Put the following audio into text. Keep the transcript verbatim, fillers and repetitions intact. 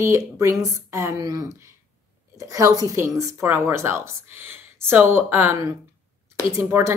Brings um, healthy things for ourselves. So um, it's important.